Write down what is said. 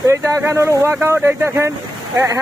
এই জায়গাটা হলো ওয়ার্কআউট। এই দেখেন।